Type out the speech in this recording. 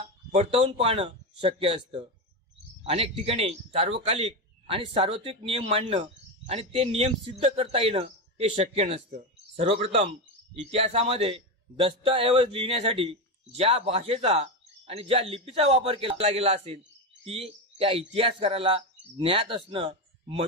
परतवून पाहणं शक्य असतं. अनेक ठिकाणी सार्वकालिक आणि सार्वत्रिक नियम मांडणं आणि ते नियम सिद्ध करता येणं हे शक्य नसतं. सर्वप्रथम इतिहासामध्ये दस्तऐवज लिहिण्यासाठी ज्या भाषेचा आणि ज्या लिपीचा वापर केला गेला असेल ती त्या इतिहासकाराला ज्ञात असणं.